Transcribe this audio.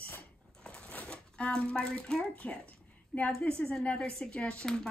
My repair kit. Now this is another suggestion.